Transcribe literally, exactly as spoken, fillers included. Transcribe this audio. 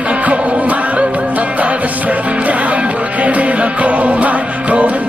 A coal mine, I got to sit down, working in a coal mine, going.